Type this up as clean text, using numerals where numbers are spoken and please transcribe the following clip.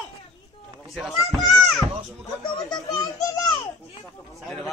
কিসের রাস্তা ক্লিয়ার করছে?